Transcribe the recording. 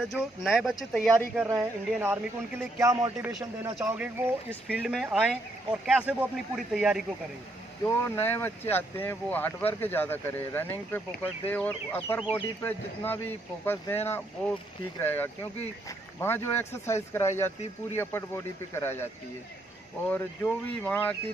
जो नए बच्चे तैयारी कर रहे हैं इंडियन आर्मी को, उनके लिए क्या मोटिवेशन देना चाहोगे वो इस फील्ड में आएँ और कैसे वो अपनी पूरी तैयारी को करेंगे? जो नए बच्चे आते हैं वो हार्डवर्क ज़्यादा करें, रनिंग पे फोकस दे और अपर बॉडी पे जितना भी फोकस दे ना वो ठीक रहेगा, क्योंकि वहाँ जो एक्सरसाइज कराई जाती है पूरी अपर बॉडी पे कराई जाती है और जो भी वहाँ की।